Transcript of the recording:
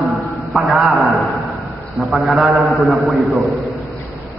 Pag-aaral. Napag-aralan ko na po ito.